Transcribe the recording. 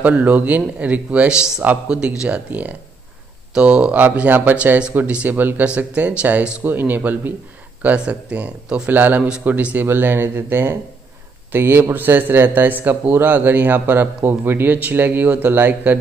पर login request आपको दिख जाती हैं। तो आप यहाँ पर चाहे इसको डिसेबल कर सकते हैं, चाहे इसको इनेबल भी कर सकते हैं। तो फ़िलहाल हम इसको डिसेबल रहने देते हैं। तो ये प्रोसेस रहता है इसका पूरा। अगर यहाँ पर आपको वीडियो अच्छी लगी हो तो लाइक कर।